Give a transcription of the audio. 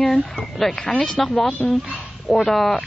Oder kann ich noch warten? Oder